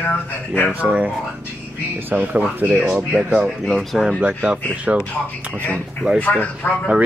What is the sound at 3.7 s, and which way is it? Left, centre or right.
Speech, centre.